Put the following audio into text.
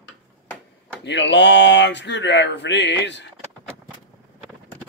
Need a long screwdriver for these.